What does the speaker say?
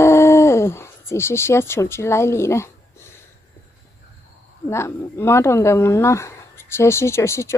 Chỉ xí xí chủ chỉ lấy lì này. Nè, mó trong cái muốn nó chế xí chỗ.